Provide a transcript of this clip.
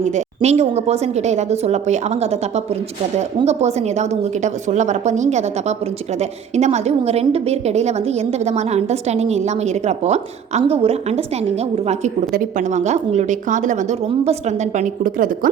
இது நீங்கள் உங்கள் பர்சன் கிட்ட ஏதாவது சொல்ல போய் அவங்க அதை தப்பாக புரிஞ்சுக்கிறது, உங்கள் பர்சன் ஏதாவது உங்ககிட்ட சொல்ல வரப்போ நீங்கள் அதை தப்பாக புரிஞ்சுக்கிறது, இந்த மாதிரி உங்கள் ரெண்டு பேருக்கு இடையில வந்து எந்த விதமான அண்டர்ஸ்டாண்டிங் இல்லாமல் இருக்கிறப்போ அங்கே ஒரு அண்டர்ஸ்டாண்டிங்கை உருவாக்கி உதவி பண்ணுவாங்க. உங்களுடைய காதலை வந்து ரொம்ப ஸ்ட்ரென்தன் பண்ணி கொடுக்கறதுக்கும்.